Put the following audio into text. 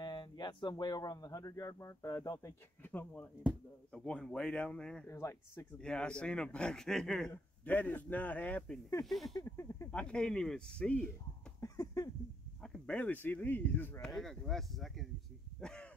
And you got some way over on the 100-yard mark, but I don't think you're going to want to aim for those. The one way down there? There's like 6 of them. Yeah, I seen them back there. That is not happening. I can't even see it. I can barely see these. Right? I got glasses. I can't even see.